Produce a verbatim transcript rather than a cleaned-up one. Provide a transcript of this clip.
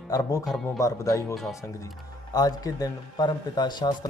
अरबों खरबों बार बधाई हो साध संगत जी। आज के दिन परम पिता शास्त्र।